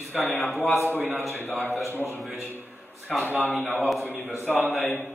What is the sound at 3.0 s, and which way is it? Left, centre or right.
Speech, left.